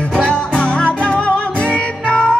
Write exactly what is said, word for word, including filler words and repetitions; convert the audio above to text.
Well, I don't need no.